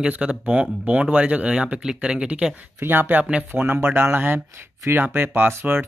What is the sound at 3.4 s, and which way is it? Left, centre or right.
Speech, right.